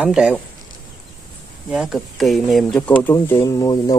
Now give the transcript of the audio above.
8 triệu. Giá cực kỳ mềm cho cô chú anh chị mua.